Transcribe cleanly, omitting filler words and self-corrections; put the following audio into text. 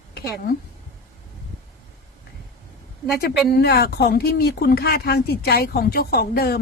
แข็ง น่าจะเป็นของที่มีคุณค่าทางจิตใจของเจ้าของเดิม